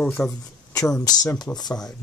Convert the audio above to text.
Both of terms simplified.